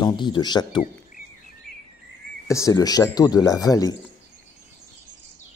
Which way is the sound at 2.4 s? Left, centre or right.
Centre.